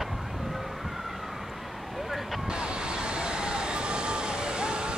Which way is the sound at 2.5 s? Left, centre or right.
Right.